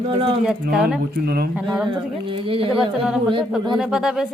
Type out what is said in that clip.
বেশি দেওয়ার কারণে। প্রচুর নরম। হ্যাঁ, নরম তো ঠিক আছে, বাচ্চা নরম হচ্ছে তো ধনে পাতা বেশি।